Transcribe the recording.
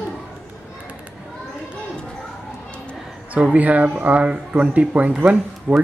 So we have our 20.1 volt.